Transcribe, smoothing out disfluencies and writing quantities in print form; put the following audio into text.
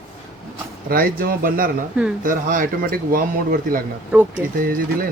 Rice जेव्हा बनणार ना, तर हा ऑटोमॅटिक वॉर्म मोड वरती लागणार. इथे हे जे दिलंय.